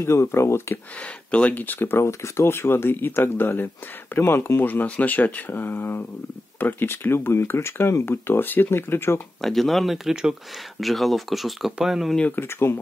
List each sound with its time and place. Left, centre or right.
0.0 s speech: left
0.9 s speech: centre; by 9.2 s left
9.4 s speech: centre
12.4 s speech: left